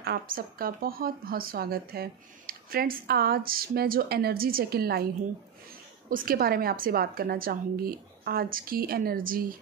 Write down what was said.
आप सबका बहुत बहुत स्वागत है। फ्रेंड्स, आज मैं जो energy check in लाई हूँ उसके बारे में आपसे बात करना चाहूँगी। आज की एनर्जी।